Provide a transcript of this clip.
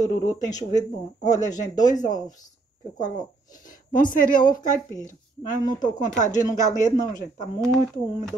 Tururu tem chovido bom. Olha, gente, 2 ovos que eu coloco. Bom seria ovo caipira, mas eu não tô com vontade de ir no galeiro, não, gente. Tá muito úmido.